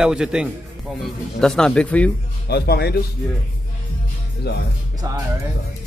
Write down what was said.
With your thing? Palm Angels. That's not big for you? Oh, it's Palm Angels? Yeah. It's alright. It's alright, right?